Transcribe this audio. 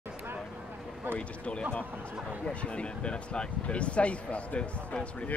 Or you just dolly it up into the hole. Yeah, and then it's like it's safer. Then it's really.